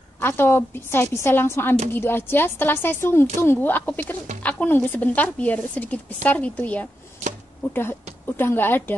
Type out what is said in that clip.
Atau saya bisa langsung ambil gitu aja. Setelah saya tunggu, aku pikir aku nunggu sebentar biar sedikit besar gitu ya. Udah nggak ada.